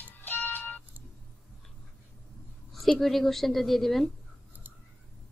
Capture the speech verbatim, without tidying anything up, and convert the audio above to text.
Security কোশ্চেনটা দিয়ে দিবেন।